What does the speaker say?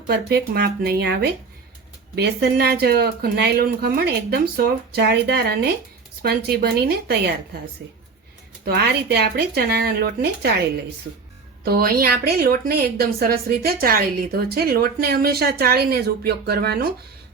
Perfect માપ નહીં આવે. બેસનના જ નાયલોન ખમણ એકદમ સોફ્ટ, જાળીદાર અને સ્પંચી બનીને તૈયાર થશે. તો આ રીતે આપણે ચણાના લોટને ચાળી લઈશું. તો અહીંયા આપણે લોટને એકદમ સરસ રીતે ચાળી લીધો છે. લોટને હંમેશા ચાળીને જ ઉપયોગ કરવાનો.